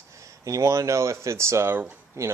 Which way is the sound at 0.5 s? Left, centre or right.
Right.